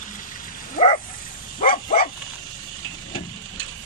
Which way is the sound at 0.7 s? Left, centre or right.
Centre.